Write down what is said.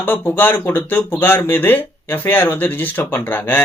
நம்ம புகார் கொடுத்து புகார் மீது எஃப்ஐஆர் வந்து ரிஜிஸ்டர் பண்றாங்க.